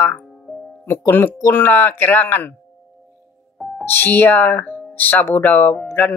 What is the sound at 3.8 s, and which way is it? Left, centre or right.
Speech, left.